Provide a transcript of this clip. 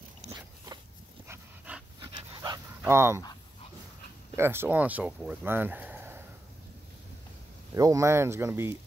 Yeah, so on and so forth, man. The old man's gonna be